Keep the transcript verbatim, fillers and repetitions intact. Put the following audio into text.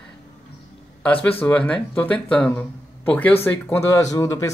as pessoas, né? Tô tentando. Porque eu sei que quando eu ajudo